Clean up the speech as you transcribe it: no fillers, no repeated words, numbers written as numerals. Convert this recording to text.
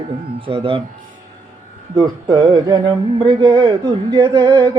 സദാ. ദുഷ്ടജനം മൃഗതുല്യത.